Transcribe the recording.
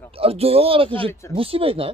Ale to jo, ale jakože musí být, ne?